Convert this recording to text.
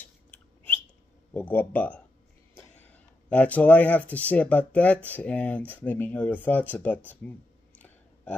Guapa. That's all I have to say about that, and let me know your thoughts about.